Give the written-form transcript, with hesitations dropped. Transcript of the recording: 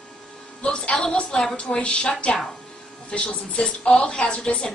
Los Alamos Laboratory shut down. Officials insist all hazardous and